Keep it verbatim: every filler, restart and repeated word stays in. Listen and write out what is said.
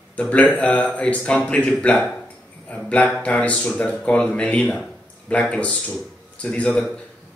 The blood, uh, it's completely black, uh, black tarry stool that is called melena, black color stool. So these are the